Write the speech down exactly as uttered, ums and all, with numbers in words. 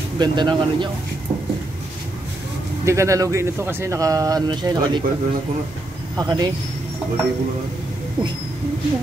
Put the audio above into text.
Ganda ng ano niya, oh. Hindi ka nalugi nito kasi naka ano na siya, nakalipat. Wala, palit na ako na. Ah, kani. Sobra libo na. Uy.